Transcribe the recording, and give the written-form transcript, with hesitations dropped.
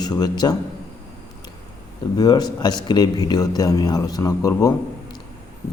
শুভেচ্ছা। তো ভিউয়ার্স, আজকের এই ভিডিওতে আমি আলোচনা করব।